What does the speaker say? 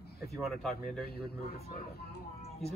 If you want to talk me into it, you would move to Florida. He's